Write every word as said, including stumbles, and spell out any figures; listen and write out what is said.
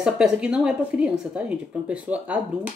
Essa peça aqui não é pra criança, tá, gente? É pra uma pessoa adulta.